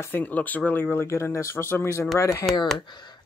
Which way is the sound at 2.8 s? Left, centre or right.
Left.